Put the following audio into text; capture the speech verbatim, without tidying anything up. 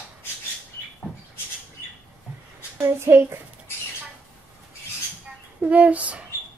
I'm gonna take this.